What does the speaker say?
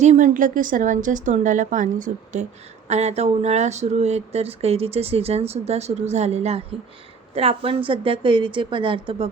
कैरी म्हटलं की सर्वांच्याच तोंडाला पाणी सुटते आणि आता उन्हाळा सुरू आहे तर कैरीचे सीझनसुद्धा सुरू झालेला आहे. तर आपण सध्या कैरीचे पदार्थ.